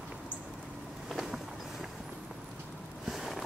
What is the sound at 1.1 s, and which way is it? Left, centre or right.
Vehicle, centre.